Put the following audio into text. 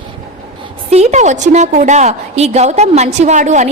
సీత వచ్చినా కూడా ఈ గౌతమ్ మంచివాడు అని.